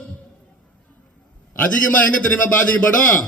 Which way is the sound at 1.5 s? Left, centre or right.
Centre.